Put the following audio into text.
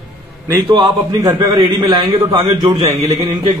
नहीं तो आप अपनी घर पे अगर एड़ी में लाएंगे तो टांगे जुड़ जाएंगी, लेकिन इनके।